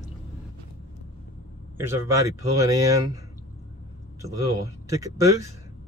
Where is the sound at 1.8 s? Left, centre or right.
Centre.